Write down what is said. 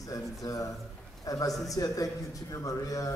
And my sincere thank you to you, Maria.